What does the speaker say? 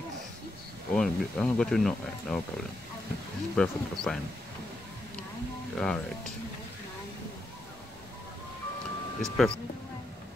I won't go to no, no problem. It's perfectly fine. All right. It's perfect.